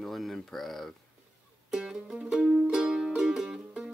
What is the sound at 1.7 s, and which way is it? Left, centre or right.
Music, centre.